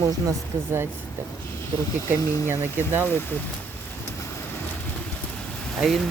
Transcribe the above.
Можна сказати, так, трохи каміння накидали тут. А він.